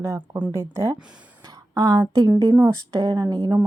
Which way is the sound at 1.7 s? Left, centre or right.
Right.